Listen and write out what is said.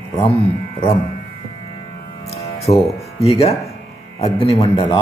ರಂ ರಂ. So ಈಗ ಅಗ್ನಿಮಂಡಲ.